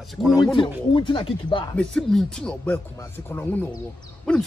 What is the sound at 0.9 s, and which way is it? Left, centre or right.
Speech, left.